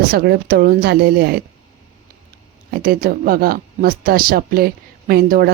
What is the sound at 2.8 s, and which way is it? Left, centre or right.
Speech, right.